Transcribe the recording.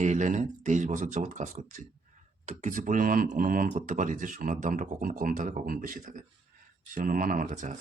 এই লাইনে 23 বছর যাবৎ কাজ করছি, তো কিছু পরিমাণ অনুমান করতে পারি যে সোনার দামটা কখন কম থাকে, কখন বেশি থাকে, সে অনুমান আমার কাছে আছে।